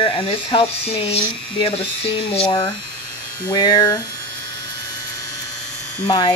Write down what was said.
And this helps me be able to see more where my